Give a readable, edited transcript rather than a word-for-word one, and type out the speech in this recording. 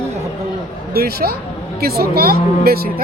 200 কিছু কম বেশি।